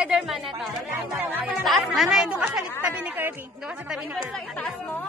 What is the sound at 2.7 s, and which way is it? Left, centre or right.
Speech, right.